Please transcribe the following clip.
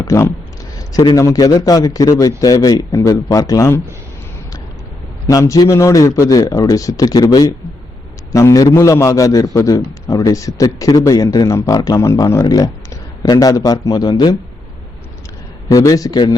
பார்க்கலாம். சரி, நமக்கு எதற்காக கிருபை தேவை என்பது பார்க்கலாம். நாம் ஜீவனோடு இருப்பது அவருடைய சித்த கிருபை, நாம் நிர்மூலமாகாது இருப்பது அவருடைய சித்த கிருபை என்று நாம் பார்க்கலாம் அன்பானவர்களே. ரெண்டாவது பார்க்கும்போது எபேசியருக்கு.